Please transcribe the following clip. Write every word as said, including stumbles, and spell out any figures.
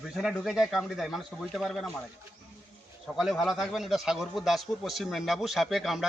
বিছানা ঢুকে যায়, কামড়ে দেয়, মানুষকে বুঝতে পারবে না, মারা যায়। সকালে ভালো থাকবেন। এটা সাগরপুর, দাসপুর, পশ্চিম মেদিনীপুর। সাপে কামড়া।